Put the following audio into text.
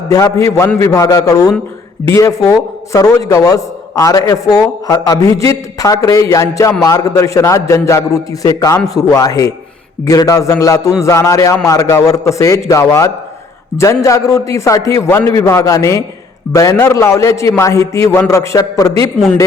अद्यापही वन विभागाकडून DFO Saroj Gawas, RFO Abhijit Thackeray यांच्या मार्गदर्शनात जनजागृतीचे काम सुरू आहे. गिरडा जंगलातून जाणाऱ्या मार्गावर तसेच गावात जनजागृतीसाठी वन विभागाने बॅनर लावल्याची माहिती वनरक्षक प्रदीप मुंडे.